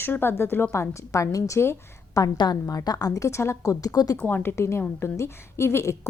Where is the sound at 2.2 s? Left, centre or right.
Left.